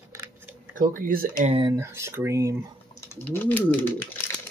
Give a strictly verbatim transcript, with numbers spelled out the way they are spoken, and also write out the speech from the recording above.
Cookies and Scream. Ooh.